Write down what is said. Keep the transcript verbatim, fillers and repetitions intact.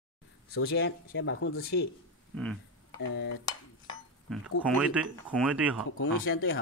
首先，先把控制器，嗯，呃，嗯，孔位对，孔位对好，孔位先对好。